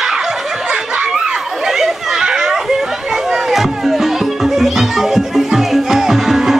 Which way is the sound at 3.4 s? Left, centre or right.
Centre.